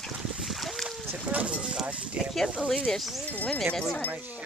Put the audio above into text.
Typical goddamn I can't believe they're swimming. It's not.